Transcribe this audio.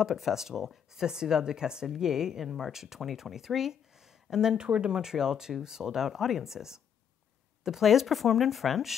Puppet Festival, Festival de Casteliers, in March of 2023, and then toured to Montreal to sold-out audiences. The play is performed in French.